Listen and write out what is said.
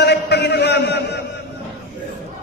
Panginduwaa mu.